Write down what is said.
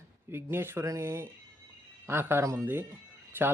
విఘ్నేశ్వరుని ఆకారం ఉంది. చాలా.